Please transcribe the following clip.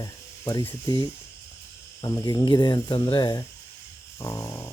ಪರಿಸ್ಥಿತಿ ನಮಗೆ ಹೆಂಗಿದೆ ಅಂತಂದರೆ.